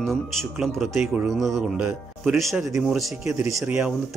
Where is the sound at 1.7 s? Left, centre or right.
Centre.